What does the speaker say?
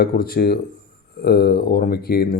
കുറിച്ച് ഓർമ്മിക്കുകയും.